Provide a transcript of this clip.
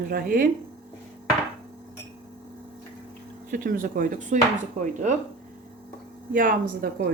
Rahim. Sütümüzü koyduk, suyumuzu koyduk. Yağımızı da koyduk.